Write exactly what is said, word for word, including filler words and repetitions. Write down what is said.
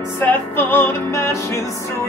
Sat for the matches.